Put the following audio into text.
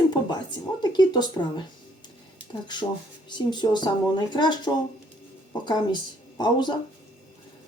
Побачимо. Отакі то справи. Так що всім всього самого найкращого. Поки місь пауза.